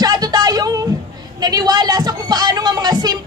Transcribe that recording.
Masyado tayong naniwala sa kung paano nga mga simple.